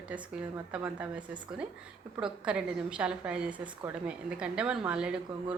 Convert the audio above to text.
పెట్టేసుకుని మొత్తం అంతా వేసేసుకుని ఇప్పుడు ఒక్క 2 నిమిషాలు ఫ్రై చేసేసుకోవడమే. ఎందుకంటే మనం ఆల్రెడీ గోంగూర.